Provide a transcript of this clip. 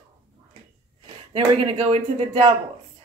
Then we're going to go into the doubles.